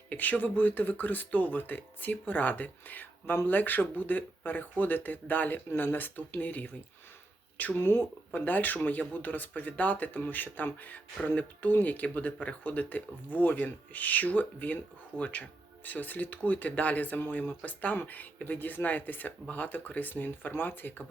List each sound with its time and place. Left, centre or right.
0.1 s speech: left
7.8 s speech: left